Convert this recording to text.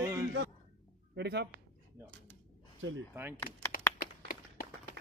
Ready साहब? चलिए। Thank you.